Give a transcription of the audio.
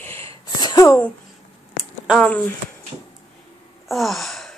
So,